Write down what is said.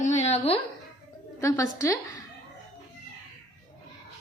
என்னாகும்? ஃபஸ்ட்டு.